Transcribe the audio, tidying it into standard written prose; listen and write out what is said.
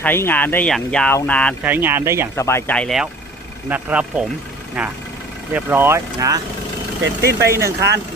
ช้งานได้อย่างยาวนาน ใช้งานได้อย่างสบายใจแล้ว นะครับผมนะ เรียบร้อยนะ เสร็จสิ้นไปอีกหนึ่งคัน